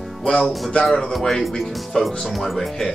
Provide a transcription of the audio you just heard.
Well, with that out of the way, we can focus on why we're here.